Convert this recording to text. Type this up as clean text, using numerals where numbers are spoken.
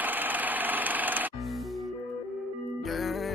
Yeah.